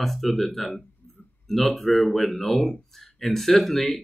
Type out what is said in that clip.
That are not very well known, and certainly